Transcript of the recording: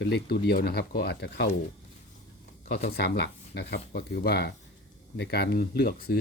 เป็นเลขตัวเดียวนะครับ ก็อาจจะเข้า ทั้ง 3 หลักนะครับ ก็ถือว่า ในการเลือกซื้อ